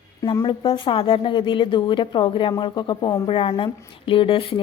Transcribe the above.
നമ്മളിപ്പോൾ സാധാരണഗതിയിൽ ദൂരെ പ്രോഗ്രാമുകൾക്കൊക്കെ പോകുമ്പോഴാണ് ലീഡേഴ്സിനെ.